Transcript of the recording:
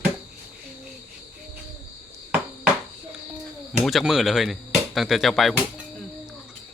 หมูจักมื้อเลยเฮ้ยนี่ ตั้งแต่เจ้าไปพุ